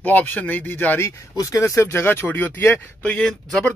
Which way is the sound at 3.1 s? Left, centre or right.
Centre.